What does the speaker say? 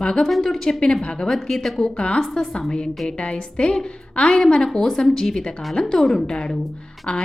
భగవంతుడు చెప్పిన భగవద్గీతకు కాస్త సమయం కేటాయిస్తే ఆయన మన కోసం జీవితకాలం తోడుంటాడు.